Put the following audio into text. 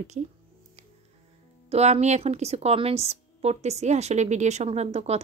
কি। তো আমি এখন কিছু কমেন্টস পড়তেছি, আসলে ভিডিও সংক্রান্ত কথা।